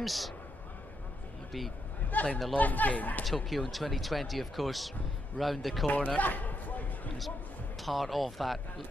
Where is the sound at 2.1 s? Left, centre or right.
Left.